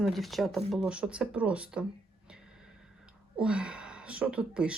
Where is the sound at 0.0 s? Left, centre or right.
Centre.